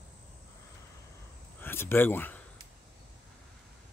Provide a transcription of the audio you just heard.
That's a big one.